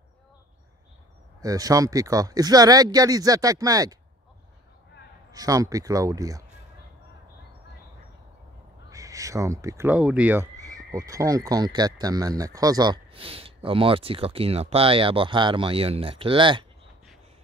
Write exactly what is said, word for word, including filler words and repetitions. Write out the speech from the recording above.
Sampika. És utána reggelizzetek meg! Sampi Klaudia. Sampi Klaudia. Ott Hongkong, ketten mennek haza. A Marcika kinn a pályába, hárman jönnek le.